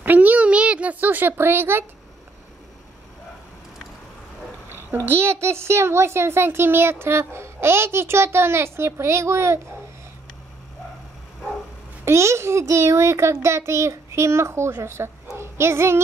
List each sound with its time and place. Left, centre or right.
0.0 s a sound: right
5.0 s a child's voice: right
12.0 s a child's voice: right
15.3 s child singing: right